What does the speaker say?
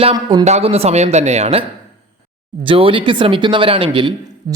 എല്ലാം ഉണ്ടാകുന്ന സമയം തന്നെയാണ്. ജോലിക്ക് ശ്രമിക്കുന്നവരാണെങ്കിൽ.